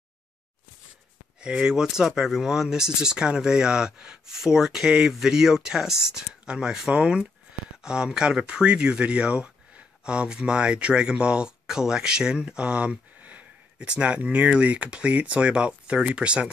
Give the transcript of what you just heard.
Hey, what's up everyone? This is just kind of a 4K video test on my phone. Kind of a preview video of my Dragon Ball collection. It's not nearly complete. It's only about 30%